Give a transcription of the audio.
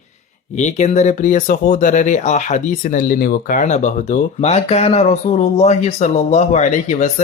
ಏಕೆಂದರೆ ಪ್ರಿಯ ಸಹೋದರರೇ, ಆ ಹದೀಸಿನಲ್ಲಿ ನೀವು ಕಾಣಬಹುದು, ಮಾಕಾನ ರಸೂಲುಲ್ಲಾಹಿ ಸಲ್ಲಲ್ಲಾಹು ಅಲೈಹಿ.